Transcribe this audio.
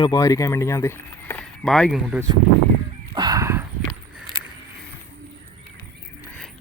പോകാതിരിക്കാൻ വേണ്ടി ഞാൻ ബാഗും കൊണ്ടുവച്ചു.